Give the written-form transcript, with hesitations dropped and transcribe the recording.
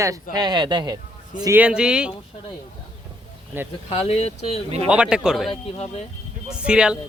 হ্যাঁ হ্যাঁ দেখেন সিএনজি সমস্যাটাই এটা, মানে খালি হচ্ছে ওভারটেক করবে। কিভাবে সিরিয়াল।